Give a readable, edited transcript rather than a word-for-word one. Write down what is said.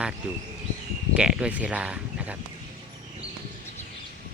าตุอยู่ แกะด้วยศิลานะครับ